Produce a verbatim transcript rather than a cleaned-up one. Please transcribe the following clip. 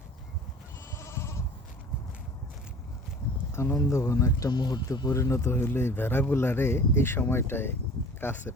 আনন্দঘন একটা মুহূর্তে পরিণত হইলে এই ভেড়াগুলারে এই সময়টায় কাছে।